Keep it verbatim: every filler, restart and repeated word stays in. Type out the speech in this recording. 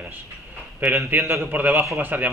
Pero entiendo que por debajo va a estar ya.